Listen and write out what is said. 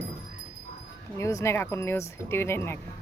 ನ್ಯೂಸ್ನಾಗ ಹಾಕೊಂಡು, news TV 9ನಾಗ.